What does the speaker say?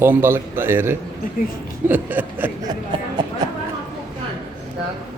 Ondalık değeri.